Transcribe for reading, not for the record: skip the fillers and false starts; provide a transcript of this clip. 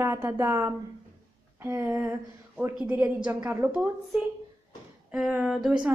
Da Orchideria di Giancarlo Pozzi, dove sono